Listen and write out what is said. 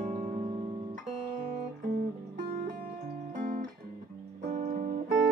(no speech)